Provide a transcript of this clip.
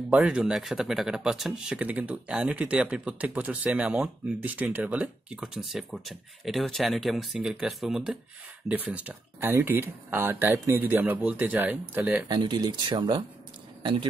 একবারের জন্য একসাথে আপনি টাকাটা পাচ্ছেন। সেক্ষেত্রে কিন্তু অ্যানুইটিতে আপনি প্রত্যেক বছর সেম অ্যামাউন্ট নির্দিষ্ট ইন্টারভালে কি করছেন, সেভ করছেন। এটা হচ্ছে অ্যানুইটি এবং single cash floor মধ্যে ডিফারেন্সটা। অ্যানুইটির টাইপ নিয়ে যদি আমরা বলতে যাই, তাহলে অ্যানুইটি লিখছি আমরা। অ্যানুইটির